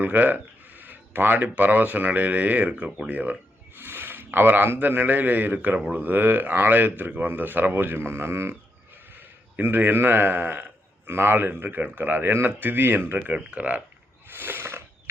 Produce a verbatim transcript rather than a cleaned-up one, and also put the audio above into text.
மூழ்க பாடி பரவச நிலையிலேயே இருக்கக்கூடியவர். அவர் அந்த நிலையிலே இருக்கிற பொழுது ஆலயத்திற்கு வந்த சரபோஜி மன்னன் இன்று என்ன நாள் என்று கேட்கிறார், என்ன திதி என்று கேட்கிறார்.